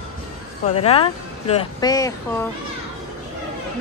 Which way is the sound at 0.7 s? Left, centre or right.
Centre.